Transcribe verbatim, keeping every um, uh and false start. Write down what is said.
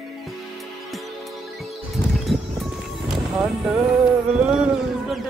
ठंड।